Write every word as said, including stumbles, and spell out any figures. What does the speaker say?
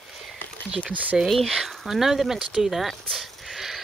As you can see, I know they're meant to do that.